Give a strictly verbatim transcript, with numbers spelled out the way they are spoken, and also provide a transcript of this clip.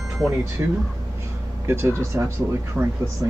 twenty-two. Get to just absolutely crank this thing.